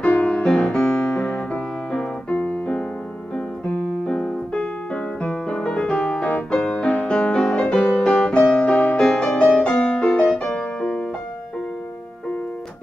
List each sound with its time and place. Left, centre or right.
0.0 s music: left
2.2 s piano: left
4.0 s piano: centre
4.6 s piano: centre
6.5 s music: left